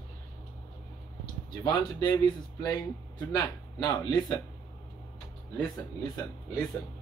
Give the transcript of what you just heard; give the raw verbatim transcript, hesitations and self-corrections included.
Gervonta Davis is playing tonight. Now, listen. Listen, listen, listen.